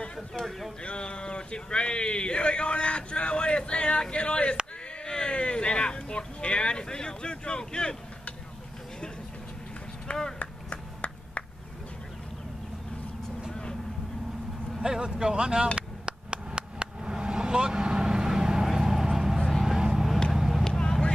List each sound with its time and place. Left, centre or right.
0.3 s speech: left
10.1 s speech: left
10.4 s a sound: left
14.8 s a sound: centre
19.6 s vehicle: centre
20.7 s vehicle: centre